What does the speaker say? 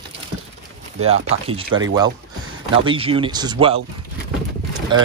They are packaged very well. Now these units as well,